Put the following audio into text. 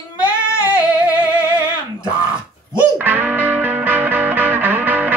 Man. Woo!